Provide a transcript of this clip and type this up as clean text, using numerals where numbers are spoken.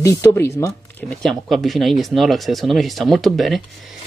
Ditto Prisma, che mettiamo qua vicino a Eevee Snorlax, che secondo me ci sta molto bene.